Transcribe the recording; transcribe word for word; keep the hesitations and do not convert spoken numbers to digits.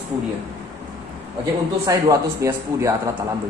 Spool dia. Okey, untuk saiz dua ratus punya spool dia adalah dalam.